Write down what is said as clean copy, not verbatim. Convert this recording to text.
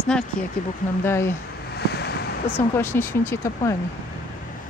Znaki, jakie Bóg nam daje, to są właśnie święci kapłani.